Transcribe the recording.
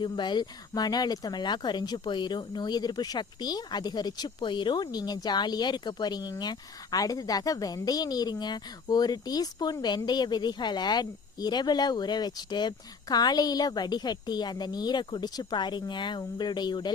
இருமல், மன அழுத்தமெல்லாம் குறைஞ்சு போயிடும். நோய் எதிர்ப்பு சக்தி அதிகரித்து போயிடும். நீங்கள் ஜாலியாக இருக்க போறீங்க. அடுத்ததாக வெந்தய நீருங்க. ஒரு டீஸ்பூன் வெந்தய விதைகளை இரவில் ஊற வச்சுட்டு காலையில் வடிகட்டி அந்த நீரை குடிச்சு பாருங்க. உங்களுடைய உடல்